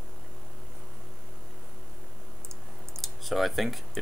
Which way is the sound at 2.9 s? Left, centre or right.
Centre.